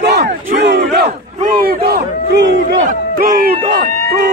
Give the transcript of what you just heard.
Chuda! Chuda! Chuda! Chuda!